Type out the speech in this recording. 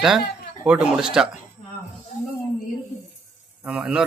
போட்டு முடிச்சிட்டா. ஆமாம், இன்னும்.